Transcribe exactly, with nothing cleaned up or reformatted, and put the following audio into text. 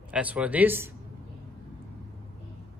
That's what it is.